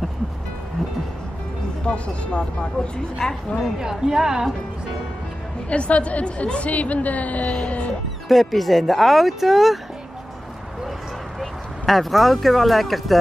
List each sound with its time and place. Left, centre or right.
1.9 s a woman's voice: left
3.5 s a woman's voice: centre
5.7 s a woman's voice: left
8.3 s speech: centre
11.3 s speech: centre